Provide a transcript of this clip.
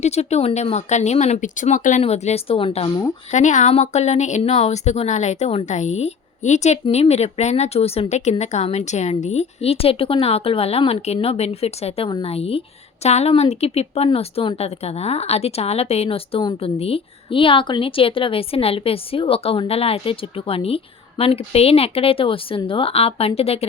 ఇంటి చుట్టూ ఉండే మొక్కల్ని మనం పిచ్చి మొక్కలని వదిలేస్తూ ఉంటాము. కానీ ఆ మొక్కల్లోనే ఎన్నో ఔషధ గుణాలు అయితే ఉంటాయి. ఈ చెట్టుని మీరు ఎప్పుడైనా చూసుంటే కింద కామెంట్ చేయండి. ఈ చెట్టుకున్న ఆకుల వల్ల మనకి ఎన్నో బెనిఫిట్స్ అయితే ఉన్నాయి. చాలా మందికి పిప్పన్ను వస్తూ ఉంటుంది కదా, అది చాలా పెయిన్ వస్తూ ఉంటుంది. ఈ ఆకుల్ని చేతిలో వేసి నలిపేసి ఒక ఉండలా అయితే చుట్టుకొని మనకి పెయిన్ ఎక్కడైతే వస్తుందో ఆ పంటి దగ్గర.